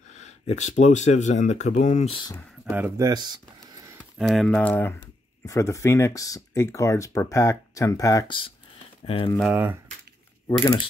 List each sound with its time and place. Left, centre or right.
0.5 s speech: left
2.3 s speech: centre
4.2 s speech: centre; by 9.3 s left
9.3 s speech: centre